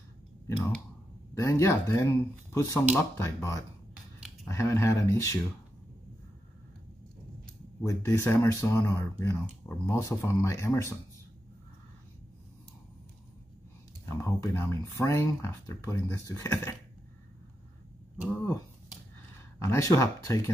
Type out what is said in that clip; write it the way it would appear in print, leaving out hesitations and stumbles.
You know, then yeah, then put some Loctite, but I haven't had an issue with this Emerson or, you know, or most of my Emersons. I'm hoping I'm in frame after putting this together. Oh, and I should have taken